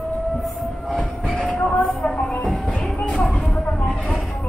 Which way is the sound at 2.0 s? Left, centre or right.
Left.